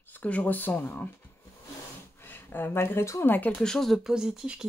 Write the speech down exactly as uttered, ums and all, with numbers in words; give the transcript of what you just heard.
Ce que je ressens là. Hein. Euh, malgré tout, on a quelque chose de positif qui